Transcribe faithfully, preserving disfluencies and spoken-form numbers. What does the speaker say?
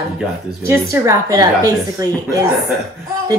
You got this, baby. Just to wrap it up, You got this. basically, is the